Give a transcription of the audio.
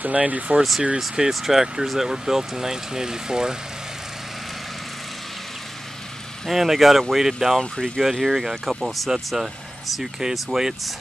The 94 series Case tractors that were built in 1984. And I got it weighted down pretty good here. I got a couple of sets of suitcase weights.